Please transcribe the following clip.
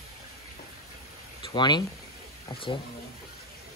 20? That's it.